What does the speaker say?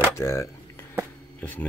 Like that. Just